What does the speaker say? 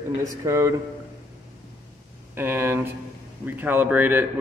In this code, and we calibrate it.